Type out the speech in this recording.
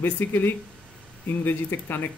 Basically ইংরেজিতে connect.